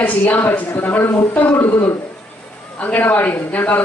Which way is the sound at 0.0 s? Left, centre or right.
Left.